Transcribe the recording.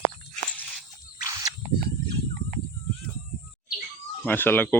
মাশাআল্লাহ।